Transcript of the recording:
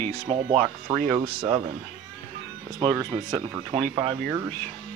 Small block 307. This motor's been sitting for 25 years.